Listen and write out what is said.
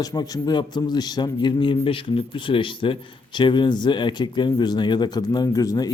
Açmak için bu yaptığımız işlem 20-25 günlük bir süreçte çevrenizde erkeklerin gözüne ya da kadınların gözüne